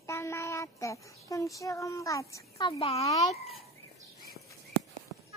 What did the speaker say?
Tumshug'imga chiqqudek.